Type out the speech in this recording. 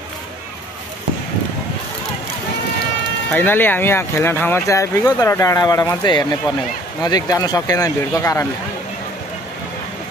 Finally हामी यहाँ खेल्ने ठाउँमा चाहिँ आइपुग्यो, तर डाँडाबाट मात्रै हेर्नै पर्ने हो, नजिक जानु सकेन भिडको कारणले।